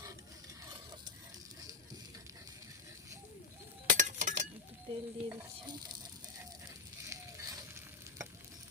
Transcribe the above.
একটু তেল দিয়ে দিচ্ছি।